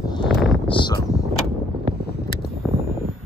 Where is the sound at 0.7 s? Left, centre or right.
Centre.